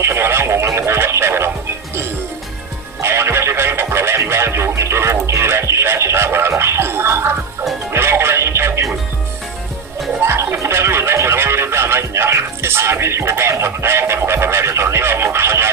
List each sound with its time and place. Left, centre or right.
0.0 s radio: right
3.0 s music: right
5.2 s speech: right
10.2 s speech: right